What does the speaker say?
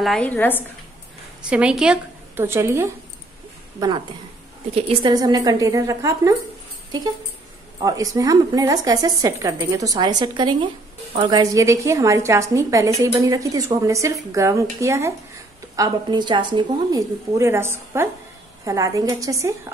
मलाई रस्क सेवई केक। तो चलिए बनाते हैं। देखिए इस तरह से हमने कंटेनर रखा अपना, ठीक है, और इसमें हम अपने रस्क ऐसे सेट कर देंगे। तो सारे सेट करेंगे। और गाइस ये देखिए हमारी चाशनी पहले से ही बनी रखी थी, इसको हमने सिर्फ गर्म किया है। तो अब अपनी चाशनी को हम पूरे रस्क पर फैला देंगे अच्छे से।